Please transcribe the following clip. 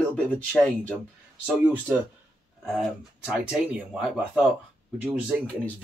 Little bit of a change. I'm so used to titanium white, but I thought we'd use zinc, and it's